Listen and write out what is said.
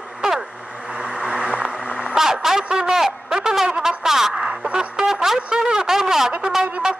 分。さあ、3周目出てまいりました。そして3周目のタイムを上げてまいりました。